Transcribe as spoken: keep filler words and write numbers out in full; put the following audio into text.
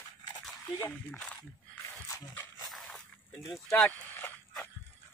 ठीक है, continue start.